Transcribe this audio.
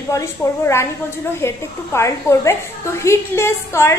Polish করবো। রানী বলছিল হেয়ারটা একটু কার্ল করবে, তো হিটলেস কার্ল।